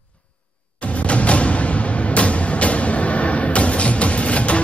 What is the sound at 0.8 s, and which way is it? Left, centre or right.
Music, left.